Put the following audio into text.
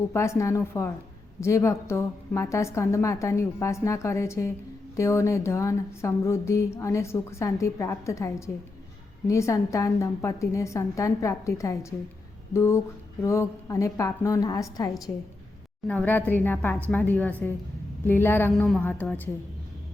ઉપાસનાનું ફળ: જે ભક્તો માતા સ્કંદમાતાની ઉપાસના કરે છે તેઓને ધન, સમૃદ્ધિ અને સુખ શાંતિ પ્રાપ્ત થાય છે. નિસંતાન દંપતીને સંતાન પ્રાપ્તિ થાય છે. દુઃખ, રોગ અને પાપનો નાશ થાય છે. નવરાત્રિના પાંચમા દિવસે લીલા રંગનું મહત્ત્વ છે.